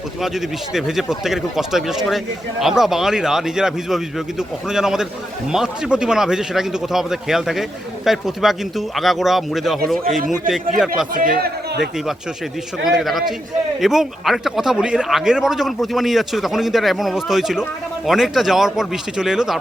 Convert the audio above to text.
প্রতিমা যদি বৃষ্টিতে ভেজে প্রত্যেকের খুব কষ্ট হয়, বিশেষ করে আমরা বাঙালিরা নিজেরা ভিজবো ভিজবো, কিন্তু কখনো যেন আমাদের মাতৃ প্রতিমা না ভেজে সেটা কিন্তু কোথাও আমাদের খেয়াল থাকে। তাই প্রতিমা কিন্তু আগাগোড়া মুড়ে দেওয়া হলো এই মুহূর্তে ক্লিয়ার প্লাস্টিকে, দেখতেই পাচ্ছ সেই দৃশ্য তোমাদেরকে দেখাচ্ছি। এবং আরেকটা কথা বলি, এর আগের বারও যখন প্রতিমা নিয়ে যাচ্ছিল তখন কিন্তু একটা এমন অবস্থা হয়েছিল, অনেকটা যাওয়ার পর বৃষ্টি চলে এলো।